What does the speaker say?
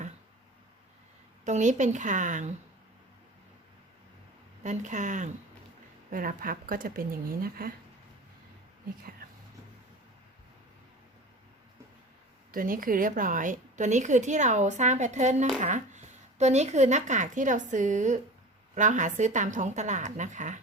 ตรงนี้เป็นคาง ด้านข้าง เวลาพับก็จะเป็นอย่างนี้นะคะ นี่ค่ะ ตัวนี้คือเรียบร้อย ตัวนี้คือที่เราสร้าง pattern นะคะ ตัวนี้คือหน้ากากที่เราซื้อ เราหาซื้อตามท้องตลาดนะคะ